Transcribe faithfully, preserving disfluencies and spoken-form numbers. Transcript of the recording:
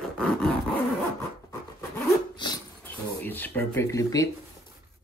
So it's perfectly fit.